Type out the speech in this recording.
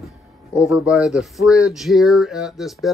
Over by the fridge here at this bed